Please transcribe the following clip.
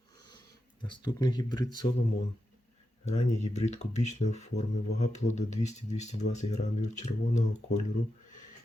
Наступний гібрид Соломон. Ранній гібрид кубічної форми, вага плоду 200-220 грамів, червоного кольору.